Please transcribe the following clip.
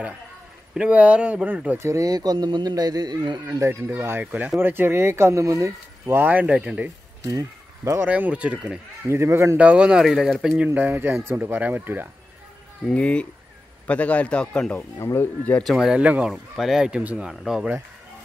പിന്നെ വേറെ ഇവിടെ ഉണ്ട് കേട്ടോ, ചെറിയ കന്നുമെന്ന് ഉണ്ടായിട്ടുണ്ട് വാഴക്കൊല. ഇവിടെ ചെറിയ കന്നുമെന്ന് വാഴ ഉണ്ടായിട്ടുണ്ട്. ഇവിടെ കുറേ മുറിച്ചെടുക്കണേ. ഇനി ഇതിമൊക്കെ ഉണ്ടാകുമോന്ന് അറിയില്ല, ചിലപ്പോൾ ഇനി ഉണ്ടാകാൻ ചാൻസ് ഉണ്ട്, പറയാൻ പറ്റൂല. ഇനി ഇപ്പോഴത്തെ കാലത്തൊക്കെ ഉണ്ടാവും, നമ്മൾ വിചാരിച്ച മാതിരി എല്ലാം കാണും, പല ഐറ്റംസും കാണും കേട്ടോ ഇവിടെ.